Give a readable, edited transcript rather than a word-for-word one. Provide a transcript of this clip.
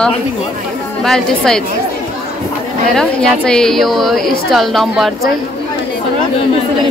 बाल्टी सहित हेर यहाँ चाहिँ यो स्टल नम्बर चाहिँ।